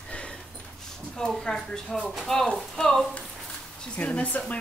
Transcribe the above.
Ho, crackers, ho, ho, ho. She's gonna mess up my